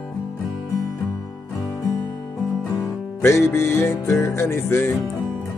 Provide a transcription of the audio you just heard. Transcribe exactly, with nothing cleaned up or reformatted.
Baby, ain't there anything?